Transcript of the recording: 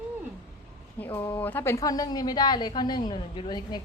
นีโอ ถ้าเป็นข้าวนึ่งนี่ไม่ได้เลยข้าวนึ่งเนี่ยอยู่ใน